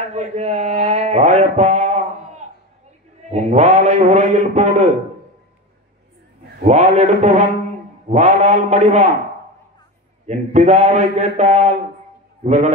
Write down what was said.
ராயப்பா, உன் வாளை உரையில் போடு. வாள் எடுப்பவன் வாளால் மடிவான். என் பிதாவை கேட்டால் இவர்கள்.